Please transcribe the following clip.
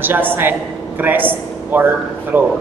Adjacent crest or trough.